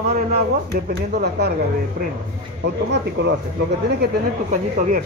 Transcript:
El agua dependiendo la carga de freno. Automático lo hace. Lo que tienes que tener tu cañito abierto.